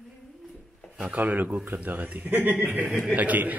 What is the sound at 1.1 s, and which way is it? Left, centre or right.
A man's voice, right.